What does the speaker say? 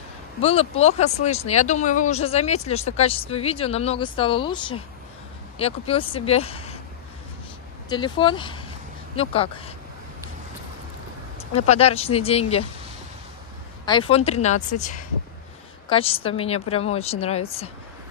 Было плохо слышно. Я думаю, вы уже заметили, что качество видео намного стало лучше. Я купила себе телефон. Ну как? На подарочные деньги. iPhone 13. Качество мне прям очень нравится.